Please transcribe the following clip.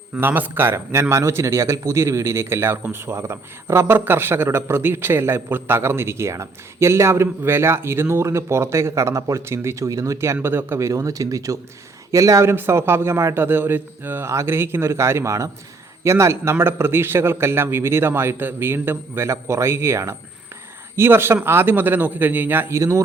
നമസ്കാരം, ഞാൻ മനോജ് നെടിയാക്കൽ. പുതിയൊരു വീഡിയോയിലേക്ക് എല്ലാവർക്കും സ്വാഗതം. റബ്ബർ കർഷകരുടെ പ്രതീക്ഷയെല്ലാം ഇപ്പോൾ തകർന്നിരിക്കുകയാണ്. എല്ലാവരും വില 200-ന് പുറത്തേക്ക് കടന്നപ്പോൾ ചിന്തിച്ചു, 250 ഒക്കെ വരുമെന്ന് ചിന്തിച്ചു. എല്ലാവരും സ്വാഭാവികമായിട്ട് അത് ഒരു ആഗ്രഹിക്കുന്ന ഒരു കാര്യമാണ്. എന്നാൽ നമ്മുടെ പ്രതീക്ഷകൾക്കെല്ലാം വിപരീതമായിട്ട് വീണ്ടും വില കുറയുകയാണ്. ഈ വർഷം ആദ്യം മുതലേ നോക്കിക്കഴിഞ്ഞ് കഴിഞ്ഞാൽ 200.